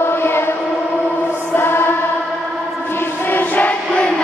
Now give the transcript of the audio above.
Usta dziś wyrzekły.